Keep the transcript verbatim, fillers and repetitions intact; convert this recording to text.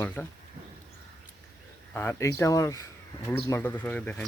মালটা। আর এইটা আমার হলুদ মালটা তো সবাই দেখাই।